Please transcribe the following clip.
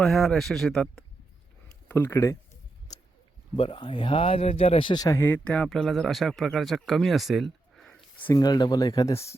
ह्या रॅशेस येतात, फुलकिडे. बरं, ह्या ज्या रॅशेस आहेत त्या आपल्याला जर अशा प्रकारच्या कमी असेल, सिंगल डबल एखाद्या.